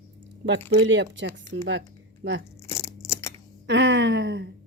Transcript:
Bak böyle yapacaksın bak. Bak. Aa.